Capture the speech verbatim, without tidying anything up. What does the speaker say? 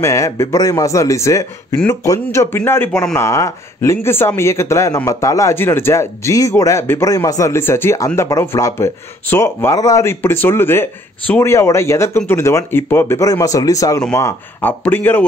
பிப்ரவரி மாதம் தான் ரிலீஸு. இன்னும் கொஞ்சம் பின்னாடி போனோம்னா லிங்குசாமி இயக்கத்தில் நம்ம தல அஜி நடித்த ஜி கூட பிப்ரவரி மாதம் தான் ரிலீஸ் ஆச்சு. அந்த படம் ஃப்ளாப்பு. ஸோ வரலாறு இப்படி சொல்லுது, சூர்யாவோட எதற்கும் துணிந்தவன் இப்போ பிப்ரவரி மாதம் ரிலீஸ் ஆகணுமா அப்படிங்கிற.